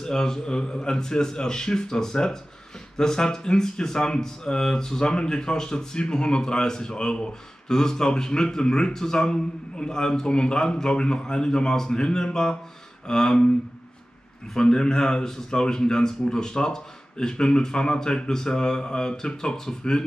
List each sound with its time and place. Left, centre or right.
0.0 s speech: centre
14.5 s a man's voice: centre